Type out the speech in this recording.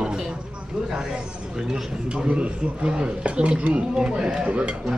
Конечно, суп пюре, суп пюре. Кунжут, кунжут, давай.